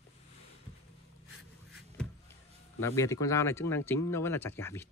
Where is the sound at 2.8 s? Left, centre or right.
Centre.